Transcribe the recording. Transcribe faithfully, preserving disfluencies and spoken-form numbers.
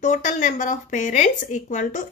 Total number of parents equal to.